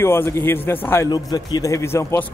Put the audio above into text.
Curiosa, guerreiros, nessa Hilux aqui da revisão pós.